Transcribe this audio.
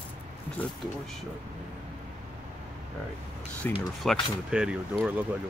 Is that door shut? All right, I've seen the reflection of the patio door. It looked like it